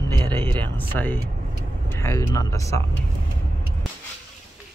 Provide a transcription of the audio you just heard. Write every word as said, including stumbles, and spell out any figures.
នារីរាំងសីហៅនន្តសក់។